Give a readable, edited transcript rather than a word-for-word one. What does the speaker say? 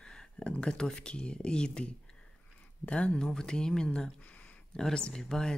готовки еды, да, но вот именно развивает.